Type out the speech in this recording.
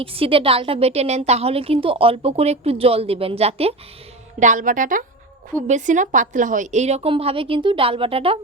মিক্সিতে ডালটা বেটে নেন তাহলে কিন্তু অল্প করে একটু জল দেবেন, যাতে ডাল বাটাটা খুব বেশি না পাতলা হয়। এইরকমভাবে কিন্তু ডাল বাটাটা।